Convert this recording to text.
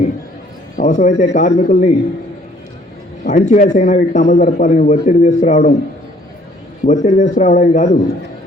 అవసరమైతే కార్మికుల్ని అణిచివేసైనా వీటిని అమలు జరపాలని ఒత్తిడి తీసుకురావడం కాదు.